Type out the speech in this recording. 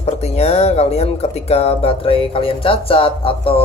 Sepertinya kalian ketika baterai kalian cacat atau